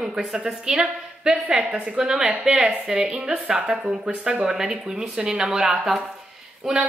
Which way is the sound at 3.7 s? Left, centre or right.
Right.